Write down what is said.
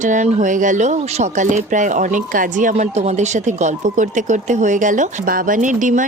টানান হয়ে গেল। সকালের প্রায় অনেক কাজই আমার তোমাদের সাথে গল্প করতে করতে হয়ে গেল। বাবানের ডিমান্ড।